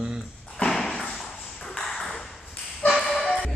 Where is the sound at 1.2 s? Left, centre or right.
Centre.